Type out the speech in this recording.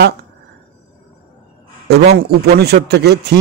এবং উপনিষদ থেকে।